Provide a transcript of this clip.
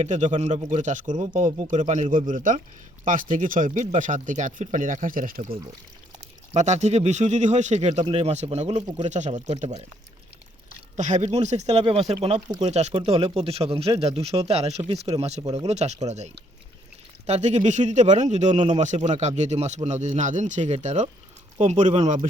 যখন আমরা পুকুরে চাষ করব, পুকুরে পানির গভীরতা 5 থেকে 6 ফিট বা 7 থেকে 8 ফিট পানি রাখার চেষ্টা করব, বা তার থেকে বেশিও যদি হয় সেক্ষেত্রে আপনার এই মাছের পোনাগুলো পুকুরে চাষাবাদ করতে পারেন। তো hybrid monosex tilapia মাছের পোনা পুকুরে চাষ করতে হলে প্রতি শতাংশে যা 200 হতে 250 পিস করে মাছের পোনাগুলো চাষ করা যায়। তার থেকে বেশি দিতে পারেন যদি অন্য অন্য মাছের পোনা, কাপ জাতীয় মাছের পোনা যদি না দেন, সেক্ষেত্রে আরও কম পরিমাণ বা।